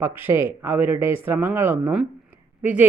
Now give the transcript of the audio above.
പക്ഷേ അവരുടെ ശ്രമങ്ങളൊന്നും.